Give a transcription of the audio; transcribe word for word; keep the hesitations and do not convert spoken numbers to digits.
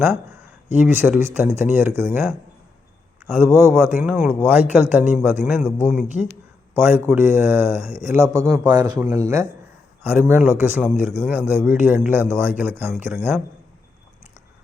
EB service தனித்தனியாக இருக்குதுங்க. அதுபோக பார்த்திங்கன்னா உங்களுக்கு வாய்க்கால் தண்ணியும் பார்த்திங்கன்னா இந்த பூமிக்கு பாயக்கூடிய எல்லா பக்கமும் பாயிற சூழ்நிலையில் அருமையான லொக்கேஷனில் அமைஞ்சிருக்குதுங்க. அந்த வீடியோ எண்டில் அந்த வாய்க்காலை காமிக்கிறேங்க.